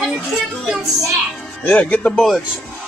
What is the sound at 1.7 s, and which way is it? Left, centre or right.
Speech, left.